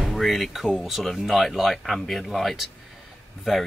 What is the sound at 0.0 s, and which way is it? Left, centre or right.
Speech, centre.